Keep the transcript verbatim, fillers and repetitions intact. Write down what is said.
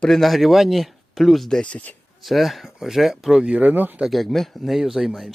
При нагріванні плюс десять. Це вже провірено, так як ми нею займаємося.